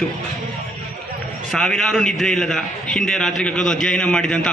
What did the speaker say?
ಸಾವಿರಾರು ನಿದ್ರೆ ಇಲ್ಲದ ಹಿಂದೆ ರಾತ್ರಿ ಕಳೆದು ಅಧ್ಯಯನ ಮಾಡಿದಂಥ.